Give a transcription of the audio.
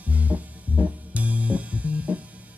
(no speech)